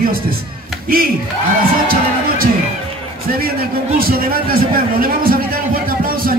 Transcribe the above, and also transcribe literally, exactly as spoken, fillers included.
Y a las ocho de la noche se viene el concurso de bandas de pueblo. Le vamos a brindar un fuerte aplauso.